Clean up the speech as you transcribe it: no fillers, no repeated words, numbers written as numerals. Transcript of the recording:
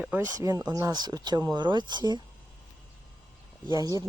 Ось він у нас у цьому році ягідний.